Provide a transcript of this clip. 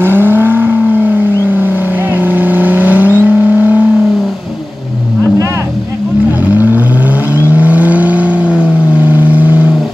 Atrás, escucha.